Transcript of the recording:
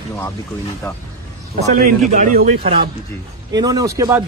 वहाँ भी कोई नहीं था। असल में इनकी गाड़ी हो गई खराब जी। इन्होंने उसके बाद।